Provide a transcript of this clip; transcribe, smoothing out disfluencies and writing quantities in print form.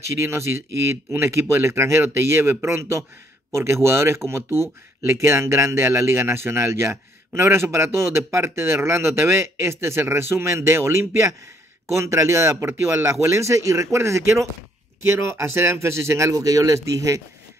Chirinos y un equipo del extranjero te lleve pronto, porque jugadores como tú le quedan grande a la Liga Nacional ya. Un abrazo para todos de parte de Rolando TV. Este es el resumen de Olimpia contra Liga Deportiva Alajuelense. Y recuerden, quiero hacer énfasis en algo que yo les dije.